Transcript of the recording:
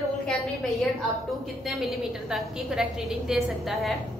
Rule can be measured up to कितने millimetre तक की करेक्ट रीडिंग दे सकता है?